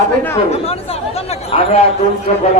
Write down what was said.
আমরা।